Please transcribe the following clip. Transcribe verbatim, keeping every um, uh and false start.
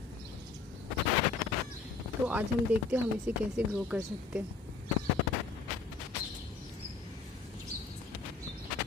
तो आज हम देखते हैं हम इसे कैसे ग्रो कर सकते हैं।